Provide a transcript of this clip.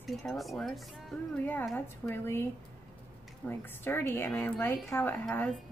See how it works. Ooh, yeah, that's really like sturdy, and I like how it has